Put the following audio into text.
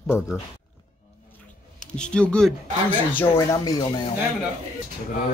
Burger. It's still good. He's enjoying our meal now. Look at